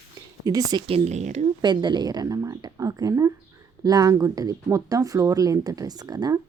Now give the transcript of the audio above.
ఇది second layer, పెద్ద layer అన్నమాట. ఓకేనా? లాంగ్ ఉంటుంది, మొత్తం floor length dress కదా.